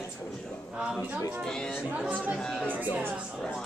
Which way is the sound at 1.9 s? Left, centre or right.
Right.